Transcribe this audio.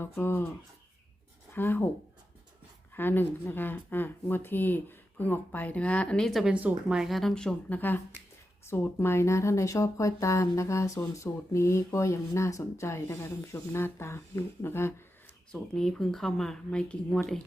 แล้วก็56 51นะคะงวดที่เพิ่งออกไปนะคะ อันนี้จะเป็นสูตรใหม่ค่ะท่านผู้ชมนะคะ สูตรใหม่นะท่านใดชอบค่อยตามนะคะ ส่วนสูตรนี้ก็ยังน่าสนใจนะคะท่านผู้ชมน่าตามอยู่นะคะ สูตรนี้เพิ่งเข้ามาไม่กี่งวดเอง